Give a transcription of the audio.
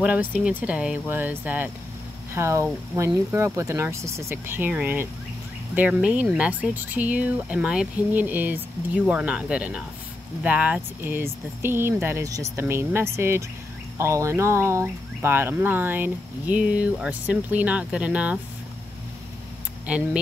What I was thinking today was that how when you grow up with a narcissistic parent, their main message to you, in my opinion, is you are not good enough. That is the theme. That is just the main message. All in all, bottom line, you are simply not good enough. And